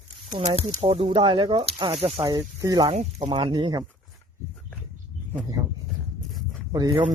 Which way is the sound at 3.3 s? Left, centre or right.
Right.